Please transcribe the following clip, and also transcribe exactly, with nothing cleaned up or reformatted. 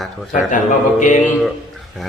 ธุ พระอาจารย์เว้าบ่เก่ง สา